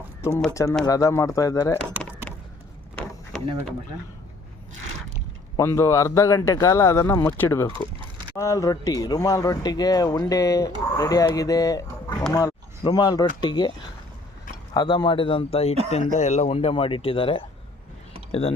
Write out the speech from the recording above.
ತುಂಬ ಚೆನ್ನಾಗಿ ಹದ ಮಾಡ್ತಾ ಇದ್ದಾರೆ. ಒಂದು ಅರ್ಧ ಗಂಟೆ ಕಾಲ ಅದನ್ನು ಮುಚ್ಚಿಡಬೇಕು. ರುಮಾಲ್ ರೊಟ್ಟಿಗೆ ಉಂಡೆ ರೆಡಿಯಾಗಿದೆ. ರುಮಾಲ್ ರೊಟ್ಟಿಗೆ ಹದ ಮಾಡಿದಂಥ ಹಿಟ್ಟಿನಿಂದ ಎಲ್ಲ ಉಂಡೆ ಮಾಡಿಟ್ಟಿದ್ದಾರೆ. ಇದನ್ನು.